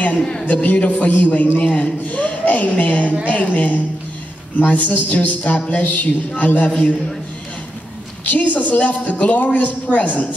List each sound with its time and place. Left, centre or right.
0.2 s a man's voice: left
0.5 s a man's voice: left
8.3 s a man's voice: left